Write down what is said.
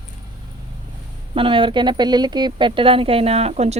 మనం ఎవరికైనా పెళ్ళిళ్ళకి పెట్టడానికైనా కొంచెం.